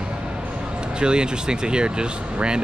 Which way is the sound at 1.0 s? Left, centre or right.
Right.